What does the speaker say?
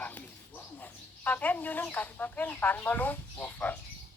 ป้าเพ็ญอยู่นำกันป้าเพ็ญฝันบ่ลุง บ่ฝัน